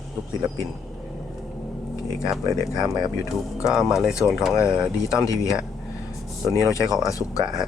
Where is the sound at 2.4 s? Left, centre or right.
Right.